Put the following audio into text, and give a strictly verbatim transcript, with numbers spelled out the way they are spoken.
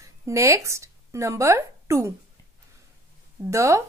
Next, number two. The.